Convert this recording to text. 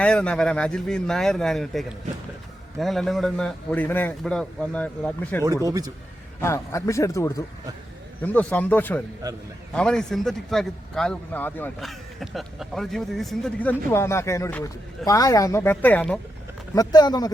നായർ എന്നാ വരാം, അജിൽ ബി നായർ എന്നാണ് ഇട്ടേക്കുന്നത്. ഞങ്ങൾ രണ്ടും കൂടെ ഇന്ന് ഓടി ഇവനെ ഇവിടെ വന്ന ഒരു അഡ്മിഷൻ ഓടി തോപ്പിച്ചു. ആ, അഡ്മിഷൻ എടുത്തു കൊടുത്തു. എന്തോ സന്തോഷമായിരുന്നു. അവൻ ഈ സിന്തറ്റിക് ട്രാക്ക് കാൽ വെക്കുന്ന ആദ്യമായിട്ടാണ് അവന്റെ ജീവിതത്തിൽ. ഈ സിന്തറ്റിക് ഇതെന്തുവാന്നാക്കെ എന്നോട് ചോദിച്ചു. പായാന്നോ മെത്തയാന്നോ മെത്തയാന്നോ എന്നൊക്കെ.